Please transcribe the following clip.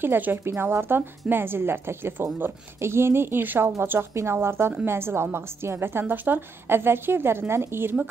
Tikiləcək binalardan mənzillər təklif olunur. Yeni inşa olunacaq binalardan mənzil almaq istəyən vətəndaşlar əvvəlki evlərindən 20